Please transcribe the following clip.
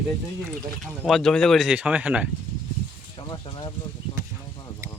ও জমিতে করেছি, সমস্যা নাই। সমস্যা নাই, আপনার সমস্যা নাই, কোনো ভালো।